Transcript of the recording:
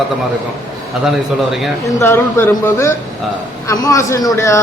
பார்த்த மாதிரி இருக்கும். அதான் நீங்கள் சொல்ல வரீங்க. இந்த அருள் பெறும்போது அமாவாசையினுடைய.